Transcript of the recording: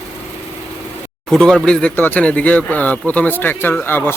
Foot over bridge দেখতে পাচ্ছেন, এদিকে প্রথমে স্ট্রাকচার।